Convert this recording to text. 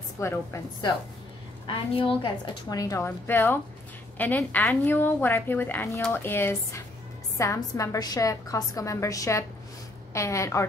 Split open. So annual gets a $20 bill. And in annual, what I pay with annual is Sam's membership, Costco membership, and our